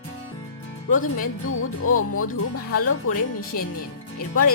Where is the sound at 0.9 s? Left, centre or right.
Left.